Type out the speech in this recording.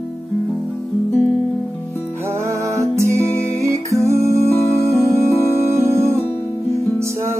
Hatiku.